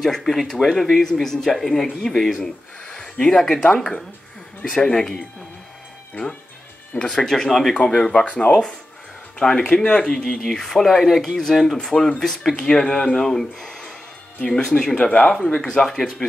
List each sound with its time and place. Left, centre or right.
0.0 s speech: centre
4.7 s speech: centre
7.1 s speech: centre
9.4 s speech: left
9.8 s speech: centre
12.2 s speech: centre
12.5 s speech: centre